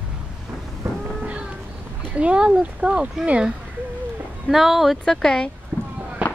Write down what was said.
Yeah, let's go. Come here. No, it's okay.